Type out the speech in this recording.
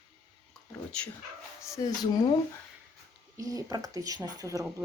Коротше, все з умом і практичністю зроблено.